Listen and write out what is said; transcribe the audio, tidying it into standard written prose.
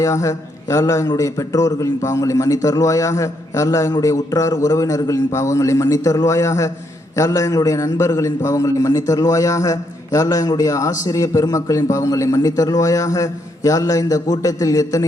யா அல்லாஹ் எங்களுடைய பெற்றோர்களின் பாவங்களை மன்னித்தருள்வாயாக. யா அல்லாஹ் எங்களுடைய உற்றார் உறவினர்களின் பாவங்களை மன்னித்தருள்வாயாக. யா அல்லாஹ் எங்களுடைய நண்பர்களின் பாவங்களை மன்னித்தருள்வாயாக. யா அல்லாஹ் எங்களுடைய ஆசிரிய பெருமக்களின் பாவங்களை மன்னித்தருள்வாயாக. யா அல்லாஹ் இந்த கூட்டத்தில் எத்தனை